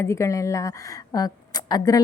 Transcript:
ನದಿಗಳನ್ನೆಲ್ಲ ಅದರಲ್ಲಿ.